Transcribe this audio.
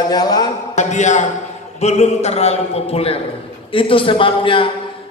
Nyala, dia belum terlalu populer. Itu sebabnya.